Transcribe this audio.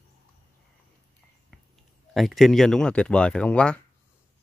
Đây, thiên nhiên đúng là tuyệt vời phải không bác?